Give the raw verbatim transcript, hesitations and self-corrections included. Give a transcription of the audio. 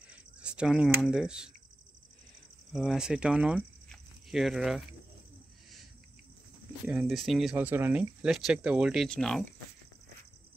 Just turning on this. Uh, as I turn on here, uh, and this thing is also running. Let's check the voltage now.